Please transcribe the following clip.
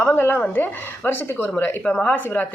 அவங்கெல்லாம் வந்து வருஷத்துக்கு ஒரு முறை இப்போ மகா சிவராத்திரி.